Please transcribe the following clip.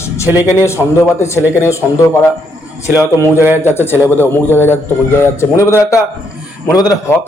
ছেলেকে নিয়ে সন্দেহবাদে ছেলেকে নিয়ে সন্দেহ করা, ছেলে হয়তো অমুক জায়গায় যাচ্ছে, ছেলে বোধহয় অমুক জায়গায় যাচ্ছে, তমুক জায়গায় যাচ্ছে, মনের ভেতরে।